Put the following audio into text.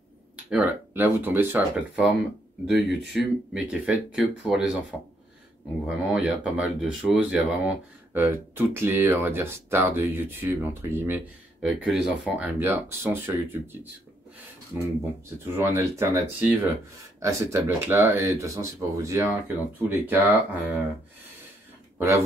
Et voilà, là vous tombez sur la plateforme de YouTube, mais qui est faite que pour les enfants. Donc vraiment, il y a pas mal de choses. Il y a vraiment toutes les, on va dire, stars de YouTube, entre guillemets, que les enfants aiment bien, sont sur YouTube Kids. Donc bon, c'est toujours une alternative à ces tablettes-là. Et de toute façon, c'est pour vous dire que dans tous les cas, voilà,